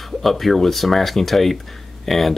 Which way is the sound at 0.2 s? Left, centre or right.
Centre.